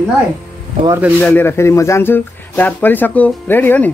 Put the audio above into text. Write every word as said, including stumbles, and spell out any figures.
है। अब अर्को दिदीलाई लिएर फेरि म जान्छु। रात परिसक्यो, रेडी हो नि।